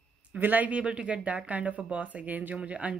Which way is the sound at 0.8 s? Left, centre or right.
Centre.